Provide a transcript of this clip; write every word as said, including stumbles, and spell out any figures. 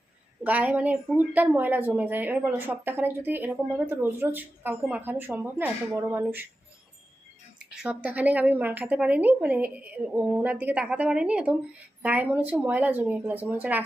গায়ে মানে পুরুত্তার ময়লা জমে যায়। এবার বলো সপ্তাহখানেক যদি এরকমভাবে, তো রোজ রোজ কাউকে মাখানো সম্ভব না, এত বড় মানুষ। সপ্তাহখানেক আমি মাখাতে পারিনি, মানে ওনার দিকে তাকাতে পারিনি, একদম গায়ে মনে হচ্ছে ময়লা জমিয়ে ফেলেছে, মনে হচ্ছে।